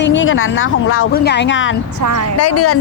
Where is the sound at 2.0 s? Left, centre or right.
Right.